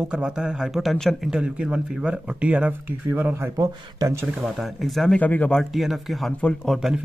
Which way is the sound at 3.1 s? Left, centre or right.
Right.